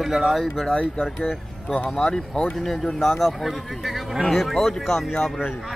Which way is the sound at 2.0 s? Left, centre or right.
Centre.